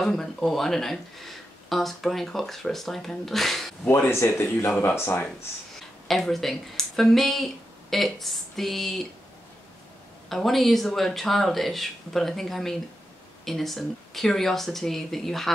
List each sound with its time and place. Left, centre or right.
0.0 s speech: centre
3.9 s speech: left
5.8 s speech: centre
10.3 s speech: centre